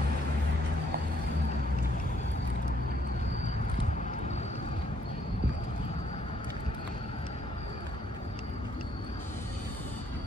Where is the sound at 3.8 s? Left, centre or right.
Left.